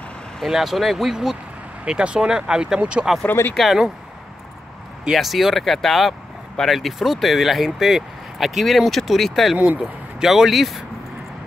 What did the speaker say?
En la zona de Wynwood, esta zona habita muchos afroamericanos y ha sido rescatada para el disfrute de la gente. Aquí vienen muchos turistas del mundo. Yo hago live.